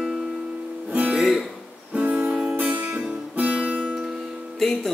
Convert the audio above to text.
Ok? Tem